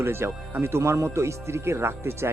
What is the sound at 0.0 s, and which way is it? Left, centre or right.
Speech, right.